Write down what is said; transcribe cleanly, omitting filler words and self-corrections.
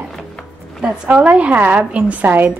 That's all I have inside.